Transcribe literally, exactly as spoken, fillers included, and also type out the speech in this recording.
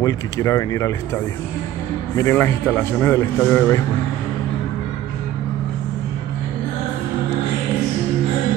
El que quiera venir al estadio. Miren las instalaciones del estadio de béisbol.